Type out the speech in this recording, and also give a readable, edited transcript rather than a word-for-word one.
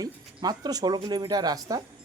মাত্র 16 কিলোমিটার রাস্তা।